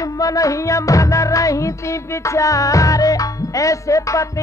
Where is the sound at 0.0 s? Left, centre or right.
Left.